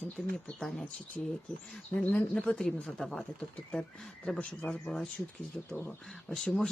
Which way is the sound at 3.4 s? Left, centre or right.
Centre.